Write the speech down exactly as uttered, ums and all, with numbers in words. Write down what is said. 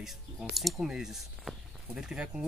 Com cinco meses. Quando ele tiver com